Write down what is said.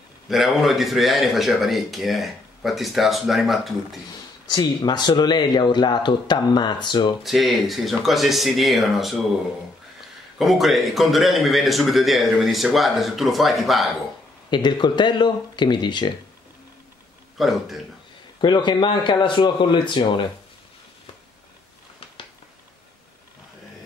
Era uno che di troiani faceva parecchi, eh. Infatti stava sull'anima a tutti. Sì, ma solo lei gli ha urlato t'ammazzo. Sì, sono cose che si dicono, su. Comunque il Condorelli mi venne subito dietro e mi disse: guarda, se tu lo fai ti pago. E del coltello che mi dice? Quale coltello? Quello che manca alla sua collezione.